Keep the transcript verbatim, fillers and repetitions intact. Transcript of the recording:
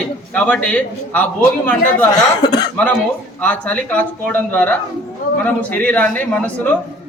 కాబట్టి ఆ భోగి మంట ద్వారా మనము ఆ చలి కాచుకోవడం ద్వారా మనము శరీరాన్ని, మనసును.